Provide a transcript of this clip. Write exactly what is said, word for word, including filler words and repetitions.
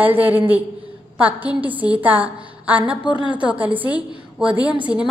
బయలుదేరింది. పక్కింటి సీత అన్నపూర్ణలతో కలిసి ఉదయం సినిమా.